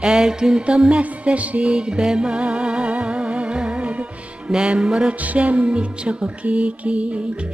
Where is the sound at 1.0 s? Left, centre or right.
Right.